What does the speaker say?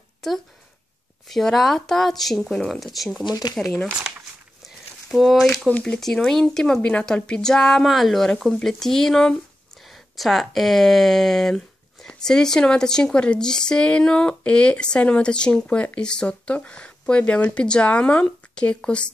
Fiorata, 5,95, molto carina. Poi completino intimo abbinato al pigiama. Allora, completino, cioè 16,95 il reggiseno e 6,95 il sotto. Poi abbiamo il pigiama che costa.